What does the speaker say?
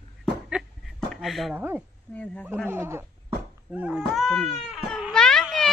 ᱟᱨ ᱫᱚᱦᱲᱟ, ᱦᱳᱭ᱾ ᱱᱤᱭᱟᱹ ᱫᱷᱟᱣ᱾ ᱥᱩᱱᱩᱢ ᱚᱡᱚᱜ, ᱥᱩᱱᱩᱢ ᱚᱡᱚᱜ, ᱥᱩᱱᱩᱢ ᱚᱡᱚᱜ᱾ ᱵᱟᱝ᱾